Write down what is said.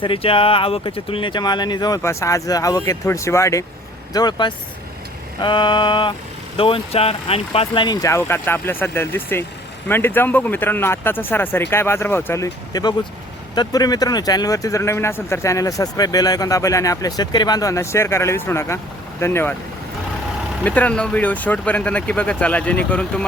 सरासरीच्या आवकेच्या तुलनेच्या मालाने जवळपास आज आवकेत थोडीशी वाढ आहे. जवळपास 2, 4 आणि 5 लाईनींची आवक आता आपल्या सध्या दिसते. मंडीत जाऊन बघू मित्रांनो, आत्ताचा सरासरी काय बाजारभाव चालू आहे ते बघूच. तत्पूर्वी मित्रांनो, चॅनलवरती जर नवीन असेल तर चॅनलला subscribe, bell icon दाबायला आणि आपल्या शेतकरी बांधवांना शेअर करायला विसरू नका. धन्यवाद. मित्रांनो, व्हिडिओ शेवटपर्यंत नक्की बघत चला, जेणेकरून तुम्हाला.